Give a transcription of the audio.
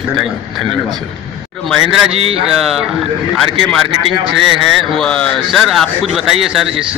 धन्यवाद sir. Mahendra ji RK marketing से हैं। सर आप कुछ बताइए सर इस।